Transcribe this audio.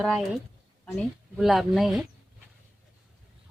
आहे आणि गुलाब नाही.